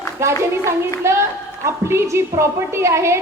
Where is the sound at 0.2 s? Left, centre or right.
Right.